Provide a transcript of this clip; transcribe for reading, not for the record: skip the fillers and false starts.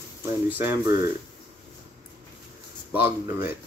Landry Sandberg. Bogdanovic.